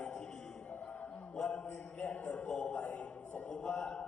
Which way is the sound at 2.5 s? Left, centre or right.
Centre.